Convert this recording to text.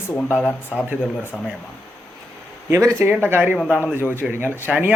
ഉണ്ടാകാൻ സാധ്യതയുള്ളൊരു സമയമാണ്. ഇവർ ചെയ്യേണ്ട കാര്യം എന്താണെന്ന് ചോദിച്ചു കഴിഞ്ഞാൽ, ശനി.